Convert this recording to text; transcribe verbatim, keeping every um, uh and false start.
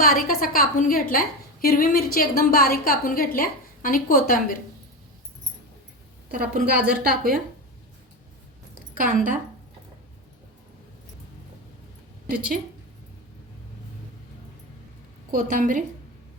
बारीक असा कापून घेतलाय. हिरवी मिरची एकदम बारीक कापून घेतल्या आणि कोथिंबीर. तर आपण गाजर टाकूया, कांदा, मिरची, कोथिंबीर.